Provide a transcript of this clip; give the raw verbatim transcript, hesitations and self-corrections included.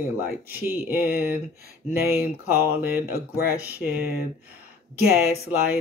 Like cheating, name calling, aggression, gaslighting.